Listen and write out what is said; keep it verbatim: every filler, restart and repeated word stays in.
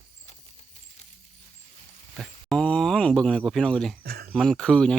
ไปน้องเบิ่งหน่อยกว่าพี่น้องเอ้ยดิมันคือหยัง